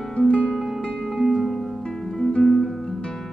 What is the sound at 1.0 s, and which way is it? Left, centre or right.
Music, centre.